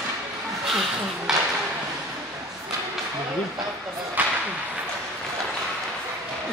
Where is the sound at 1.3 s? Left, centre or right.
Centre.